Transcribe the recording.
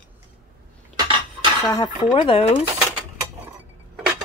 So I have 4 of those.